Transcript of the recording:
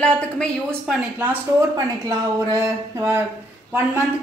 எல்லாத்துக்குமே யூஸ் பண்ணிக்கலாம், ஸ்டோர் பண்ணிக்கலாம். ஒரு 1 மந்த்.